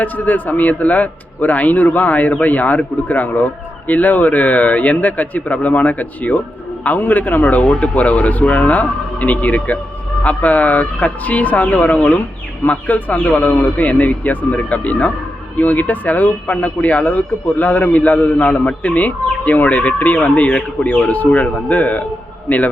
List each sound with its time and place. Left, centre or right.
0.0 s speech: left